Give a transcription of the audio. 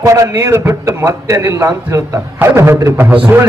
ಕೊಡ ನೀರು ಬಿಟ್ಟು ಮತ್ತೇನಿಲ್ಲ ಅಂತ ಹೇಳ್ತಾರೆ. ಹೌದು ಹೌದ್ರಿಪ್ಪ, ಹೌದು. ಸುಳ್ಳು.